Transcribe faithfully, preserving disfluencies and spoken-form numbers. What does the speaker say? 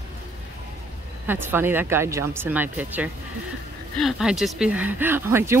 That's funny, that guy jumps in my picture. I just be, I'm like, do you